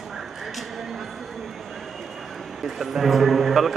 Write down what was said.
चल रहे हैं। कल।